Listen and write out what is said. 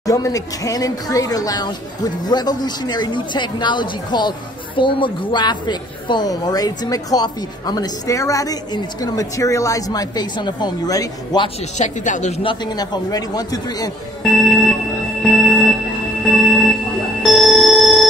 I'm in the Canon Creator Lounge with revolutionary new technology called Foamographic Foam, all right? It's in my coffee. I'm gonna stare at it and it's gonna materialize my face on the foam. You ready? Watch this, check this out. There's nothing in that foam. You ready? 1, 2, 3, in.